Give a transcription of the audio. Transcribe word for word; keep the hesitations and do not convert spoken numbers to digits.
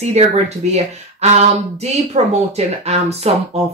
See, they're going to be um, de-promoting um, some of.